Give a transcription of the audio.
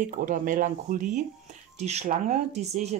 Oder Melancholie. Die Schlange, die sehe ich